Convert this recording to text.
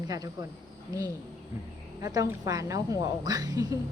ค่ะทุกคน นี่ แล้วต้องฝานเอาหัวออก